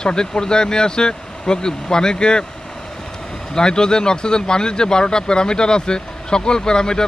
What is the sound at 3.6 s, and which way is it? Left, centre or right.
Speech, left.